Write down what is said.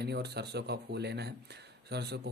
और सरसों का फूल लेना है। सरसों को।